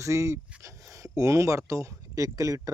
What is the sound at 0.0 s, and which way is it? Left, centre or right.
Speech, right.